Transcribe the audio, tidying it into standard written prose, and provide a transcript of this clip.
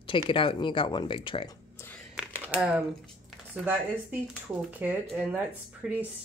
Take it out and you got one big tray. So that is the toolkit, and that's pretty